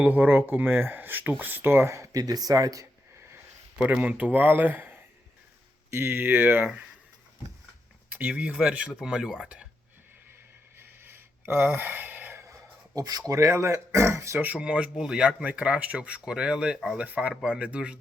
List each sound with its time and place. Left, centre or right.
0.0 s speech: right
2.1 s speech: right
3.8 s speech: centre
8.1 s speech: centre
10.8 s a sound: right
13.0 s speech: right
14.3 s speech: centre
15.4 s speech: centre
17.0 s speech: centre